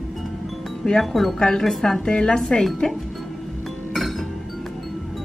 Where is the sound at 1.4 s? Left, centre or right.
Centre.